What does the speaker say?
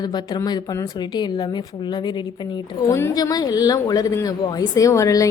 அது பத்திரமா இது பண்ணணும்னு சொல்லிட்டு எல்லாமே ஃபுல்லாகவே ரெடி பண்ணிகிட்டு இருக்காங்க. கொஞ்சமாக எல்லாம் உளருதுங்க, வாய்ஸே வரலை.